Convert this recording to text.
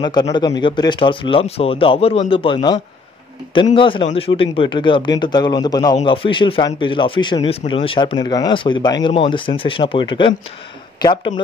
கர்நாடகா மிகப்பெரிய ஸ்டார் சொல்லலாம். ஸோ வந்து அவர் வந்து பார்த்தீங்கன்னா தென்காசியில் வந்து ஷூட்டிங் போயிட்டுருக்கு அப்படின்ற தகவல் வந்து பார்த்தீங்கன்னா அவங்க அஃபிஷியல் ஃபேன் பேஜில், அஃபிஷியல் நியூஸ் மீடியா வந்து ஷேர் பண்ணியிருக்காங்க. ஸோ இது பயங்கரமாக வந்து சென்சேஷனாக போயிட்டுருக்கு. கேப்டன்.